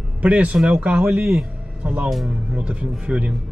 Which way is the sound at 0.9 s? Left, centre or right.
Centre.